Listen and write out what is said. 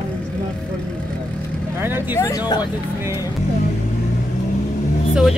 It's not for you guys. I don't even know what its name. So we